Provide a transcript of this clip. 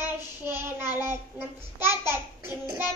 नश्येन लग्नं ततः किं।